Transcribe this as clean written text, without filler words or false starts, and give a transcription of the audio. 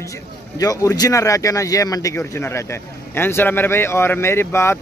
जो original rate है ना, ये मंडी की ओरिजिनल रेट है इंशाअल्लाह मेरे भाई। और मेरी बात।